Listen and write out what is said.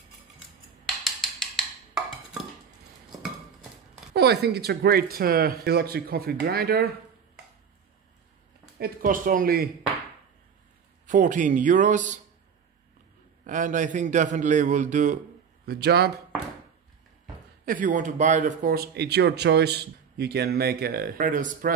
Well, I think it's a great electric coffee grinder. It costs only 14 euros, and I think definitely will do the job. If you want to buy it, of course, it's your choice. You can make a red espresso.